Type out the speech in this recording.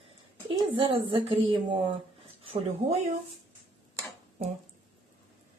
І зараз закриємо фольгою. О.